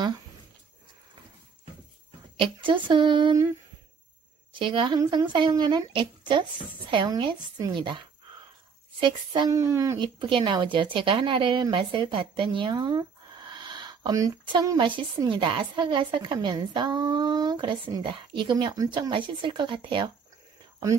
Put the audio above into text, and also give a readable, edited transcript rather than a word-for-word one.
액젓은 제가 항상 사용하는 액젓 사용했습니다. 색상 이쁘게 나오죠. 제가 하나를 맛을 봤더니요. 엄청 맛있습니다. 아삭아삭하면서 그렇습니다. 익으면 엄청 맛있을 것 같아요.